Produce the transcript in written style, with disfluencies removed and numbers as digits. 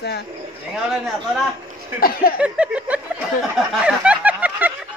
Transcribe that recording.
Ingaw lang na, ato na.